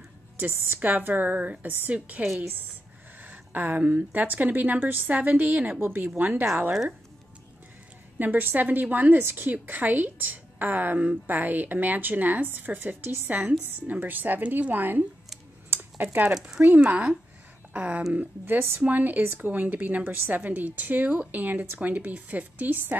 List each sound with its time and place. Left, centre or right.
0.4 s a woman's voice: right
6.7 s speech: centre
8.2 s a woman's voice: right
9.2 s speech: right
9.5 s a woman's voice: right
15.7 s a sound: right
16.3 s speech: centre
18.4 s speech: right
18.8 s a woman's voice: right